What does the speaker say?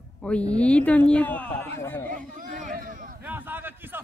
Oi, Doninha.